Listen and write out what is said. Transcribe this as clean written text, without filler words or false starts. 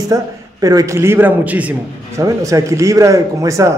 Pero equilibra muchísimo, ¿saben? O sea, equilibra como esa.